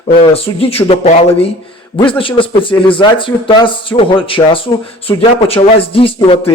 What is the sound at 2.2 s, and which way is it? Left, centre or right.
A man's voice, centre.